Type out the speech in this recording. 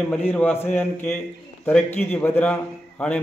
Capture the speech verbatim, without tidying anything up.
ملير واسين کي ترقي جي بدران هاڻي.